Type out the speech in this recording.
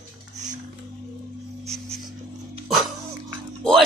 โอ้ย